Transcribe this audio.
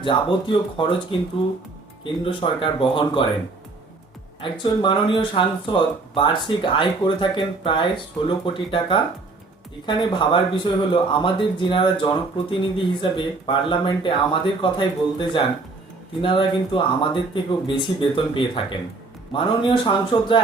যাবতীয় খরচ কিন্তু কেন্দ্র সরকার বহন করেন। একজন মাননীয় সাংসদ বার্ষিক আয় করে থাকেন প্রায় 16 কোটি টাকা। এখানে ভাবার বিষয় হলো, আমাদের যিনারা জনপ্রতিনিধি হিসাবে পার্লামেন্টে আমাদের কথাই বলতে যান, তিনারা কিন্তু আমাদের থেকেও বেশি বেতন পেয়ে থাকেন। মাননীয় সাংসদরা।